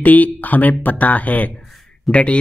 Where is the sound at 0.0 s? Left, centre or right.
Left.